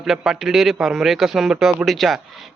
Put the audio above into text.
आपल्या पाटील डेअरी फार्मवर एकच नंबर टॉपडीच्या.